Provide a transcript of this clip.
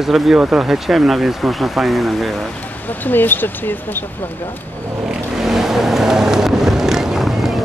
Zrobiło trochę ciemno, więc można fajnie nagrywać. Zobaczymy jeszcze, czy jest nasza flaga.